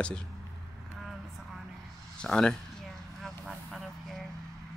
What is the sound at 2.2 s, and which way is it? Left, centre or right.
Speech, centre.